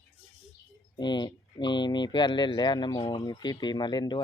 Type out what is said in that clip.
มีเพื่อนเล่นแล้วนะโม มีพี่ปีมาเล่นด้วย